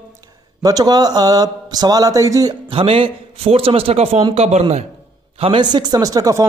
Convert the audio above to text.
बच्चों का सवाल आता है कि जी हमें फोर्थ सेमेस्टर का फॉर्म कब भरना है, हमें सिक्स सेमेस्टर का फॉर्म।